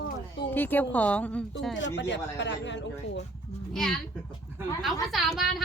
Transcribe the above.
ที่เก็บของใช่ ตุงที่เราประดับงานองค์ปู่ แขนเอาภาษาบ้าน